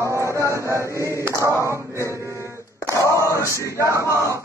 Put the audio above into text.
ستاره‌لری جان وئریر، عاشیقم.